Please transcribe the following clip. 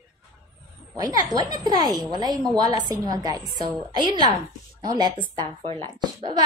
Why not? Why not try? Walay mawala sa inyo, guys. So, ayun lang. No, lettuce ta for lunch. Bye-bye!